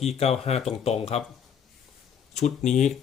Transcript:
ที่ 95 ตรงๆครับ ชุดนี้